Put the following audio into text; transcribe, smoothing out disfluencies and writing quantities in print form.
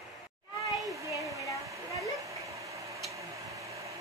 Guys ये है मेरा पूरा लुक।